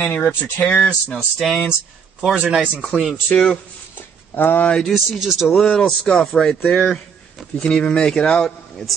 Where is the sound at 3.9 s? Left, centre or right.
Left.